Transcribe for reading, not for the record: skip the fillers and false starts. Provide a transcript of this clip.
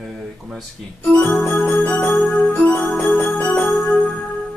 Começa aqui.